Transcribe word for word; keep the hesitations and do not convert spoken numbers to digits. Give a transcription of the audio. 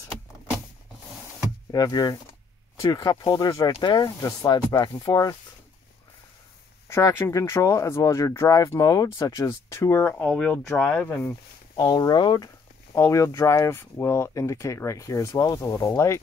You have your two cup holders right there, just slides back and forth. Traction control, as well as your drive mode, such as tour, all-wheel drive, and all-road. All-wheel drive will indicate right here as well with a little light.